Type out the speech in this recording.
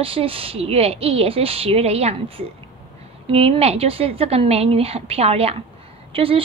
是喜悦，意也是喜悦的样子。女美就是这个美女很漂亮，就是。